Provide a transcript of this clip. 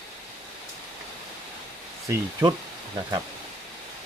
4 ชุดนะครับ